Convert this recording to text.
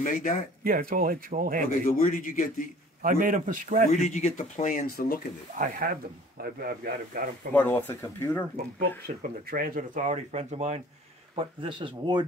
Made that? Yeah, it's all handmade. Okay, so where did you get the? I made them from scratch. Where did you get the plans to look at it? I have them. I've got them from What, off the computer? From books and from the Transit Authority, friends of mine. But this is wood.